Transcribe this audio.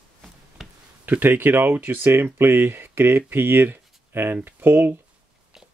To take it out, you simply grip here and pull.